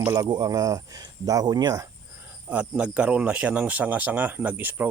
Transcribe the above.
Malago ang dahon niya at nagkaroon na siya ng sanga-sanga, nag-sprout.